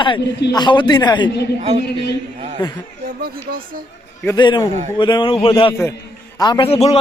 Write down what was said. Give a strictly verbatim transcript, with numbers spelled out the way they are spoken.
আউটই নাই। ওটা মানে উপরে দেওয়া আছে। আমরা তো ভুল।